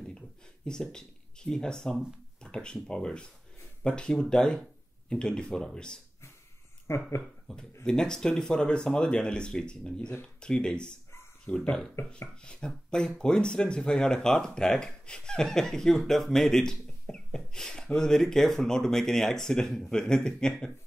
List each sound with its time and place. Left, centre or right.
0.7 s speech: centre
6.9 s speech: left
7.5 s speech: centre